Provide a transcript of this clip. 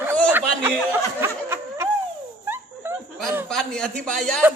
โอ้ปานนี้ ปานนี้อธิบายยาก